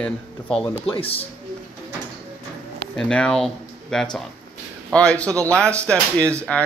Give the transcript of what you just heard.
To fall into place. And now that's on. All right, so the last step is